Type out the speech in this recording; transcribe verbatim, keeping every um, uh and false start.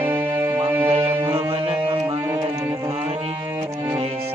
मंगल भवन अमंगल हारी, जय।